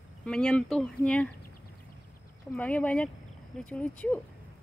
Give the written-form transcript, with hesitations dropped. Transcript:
Menyentuhnya. Kembangnya banyak, lucu-lucu.